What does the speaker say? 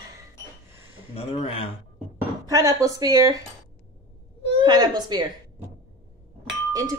Another round. Pineapple spear. Pineapple spear. Into